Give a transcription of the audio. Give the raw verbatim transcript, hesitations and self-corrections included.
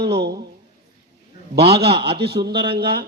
బాగా అతి సుందరంగా.